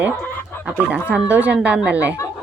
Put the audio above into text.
അപ്പോൾ ഇതാ സന്തോഷം എന്താണെന്നല്ലേ.